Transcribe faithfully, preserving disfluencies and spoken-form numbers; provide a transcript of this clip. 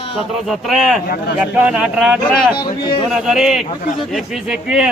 सतरा सतरा एकावन्न अठरा अठरा दोन हजार एक एकवीस एकवीस.